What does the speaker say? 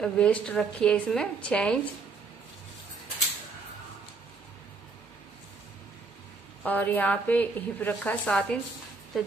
Waste रखी है इसमें 6 इंच और यहाँ पे हिप रखा है 7 इंच। तो